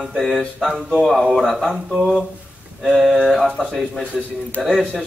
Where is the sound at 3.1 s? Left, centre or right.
Centre.